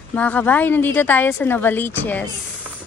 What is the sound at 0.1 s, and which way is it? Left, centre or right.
A woman's voice, centre.